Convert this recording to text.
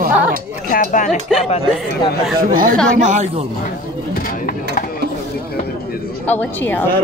کابانە کابانە. شوف هاي دولمة، هاي دولمة. ئەوە چییە؟